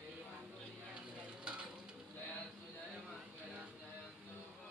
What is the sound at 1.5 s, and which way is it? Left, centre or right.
Stir, centre.